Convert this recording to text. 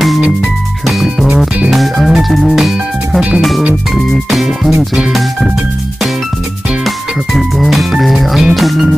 Happy birthday Anjali, happy birthday to Anjali, happy birthday Anjali.